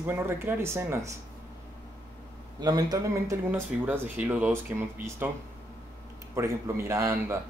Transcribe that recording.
Bueno, recrear escenas. Lamentablemente algunas figuras de Halo 2 que hemos visto, por ejemplo Miranda,